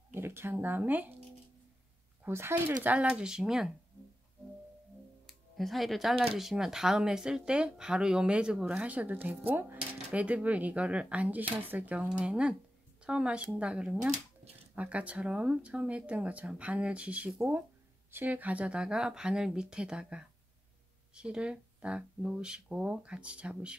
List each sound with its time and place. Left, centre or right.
0.1 s speech: right
2.2 s speech: right
2.8 s speech: centre
5.2 s music: centre
6.1 s speech: centre